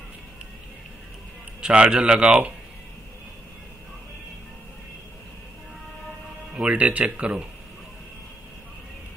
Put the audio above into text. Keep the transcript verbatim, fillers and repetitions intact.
Charger लगाओ, voltage check करो।